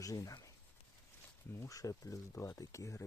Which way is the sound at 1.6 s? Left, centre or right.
Left.